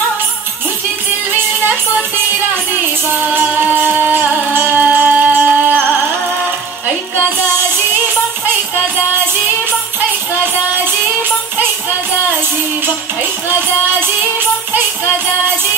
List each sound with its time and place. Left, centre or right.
3.7 s music: right